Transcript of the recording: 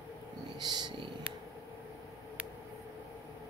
Let me see.